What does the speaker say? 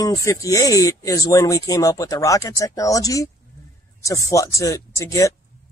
1958 is when we came up with the rocket technology to get.